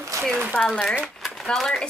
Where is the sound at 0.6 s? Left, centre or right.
Centre.